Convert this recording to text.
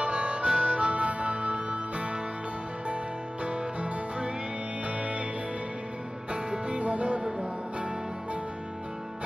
Free to be whatever I.